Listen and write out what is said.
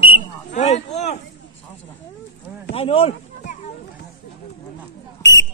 9 all.